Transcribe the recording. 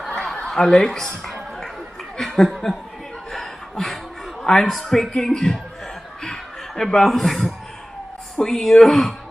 Alex, I'm speaking about for you.